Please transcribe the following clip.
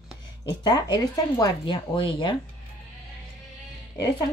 Él está en guardia, o ella. Él está en